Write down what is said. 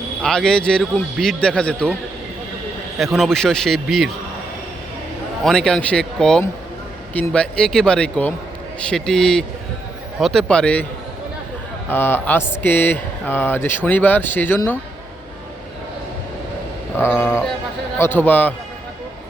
আগে যেরকম ভিড় দেখা যেত, এখন অবশ্য সেই ভিড় অনেকাংশে কম কিংবা একেবারে কম। সেটি হতে পারে আজকে যে শনিবার সেই জন্য, অথবা।